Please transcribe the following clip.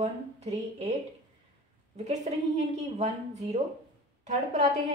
138। Wickets रही हैं इनकी 10। थर्ड पर आते हैं।